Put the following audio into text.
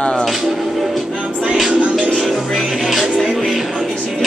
I'm saying, unless you read, unless they read the book and she.